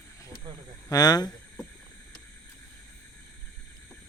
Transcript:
ആ.